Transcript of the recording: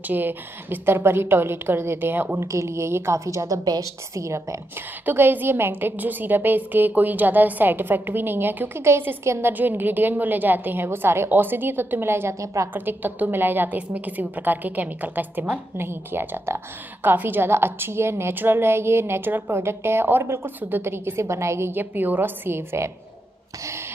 बच्चे बिस्तर पर ही टॉयलेट कर देते हैं, उनके लिए ये काफ़ी ज़्यादा बेस्ट सिरप है। तो गाइज़ ये मेंटेड जो सिरप है इसके कोई ज़्यादा साइड इफ़ेक्ट भी नहीं है, क्योंकि गाइज़ इसके अंदर जो इंग्रेडिएंट मिले जाते हैं वो सारे औषधीय तत्व मिलाए जाते हैं, प्राकृतिक तत्व मिलाए जाते हैं। इसमें किसी भी प्रकार के केमिकल का इस्तेमाल नहीं किया जाता। काफ़ी ज़्यादा अच्छी है, नेचुरल है, ये नेचुरल प्रोडक्ट है और बिल्कुल शुद्ध तरीके से बनाई गई है, प्योर और सेफ है।